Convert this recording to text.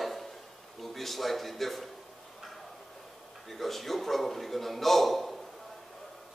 Will be slightly different because you're probably going to know.